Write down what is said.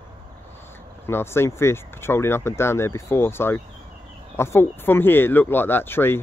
And I've seen fish patrolling up and down there before, so I thought from here it looked like that tree